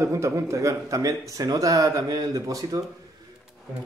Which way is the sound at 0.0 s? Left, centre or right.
Right.